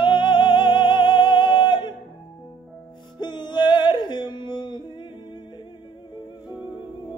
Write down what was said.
Let him live.